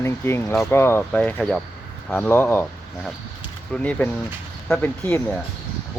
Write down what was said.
จริงๆ เราก็ไปขยับฐานล้อออกนะครับ รุ่นนี้เป็นถ้าเป็นคีบเนี่ย